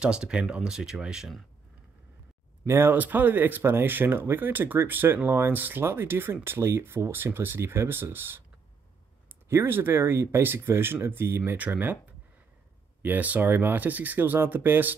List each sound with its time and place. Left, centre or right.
0.0 s speech: centre
2.6 s speech: right
9.5 s speech: right